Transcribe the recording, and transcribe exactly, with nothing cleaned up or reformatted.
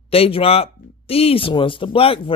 They dropped these ones, the black